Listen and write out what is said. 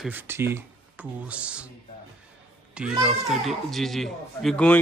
50 posts. Deal of the day. GG. We're going.